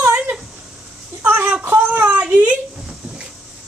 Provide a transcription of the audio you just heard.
I have caller ID.